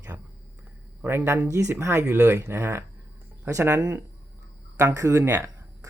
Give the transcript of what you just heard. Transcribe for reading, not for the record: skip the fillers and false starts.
ครับ แรงดัน 25 อยู่เลยนะฮะ เพราะฉะนั้น กลางคืนเนี่ย